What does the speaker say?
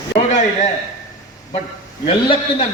ಯೋಗ ಇದೆ, ಬಟ್ ಎಲ್ಲಕ್ಕಿಂತ.